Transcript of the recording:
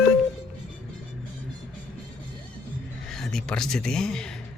అది పరిస్థితి.